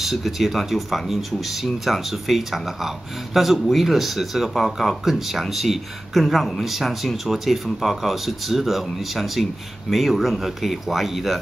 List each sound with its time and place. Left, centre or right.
0.0 s speech: centre